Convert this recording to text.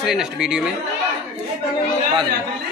Next video में बाद में।